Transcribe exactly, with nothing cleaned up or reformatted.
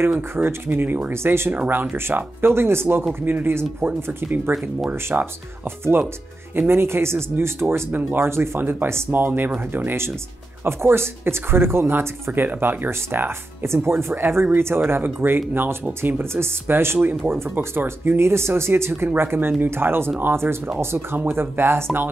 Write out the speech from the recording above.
To encourage community organization around your shop. Building this local community is important for keeping brick and mortar shops afloat. In many cases, new stores have been largely funded by small neighborhood donations. Of course, it's critical not to forget about your staff. It's important for every retailer to have a great, knowledgeable team, but it's especially important for bookstores. You need associates who can recommend new titles and authors, but also come with a vast knowledge.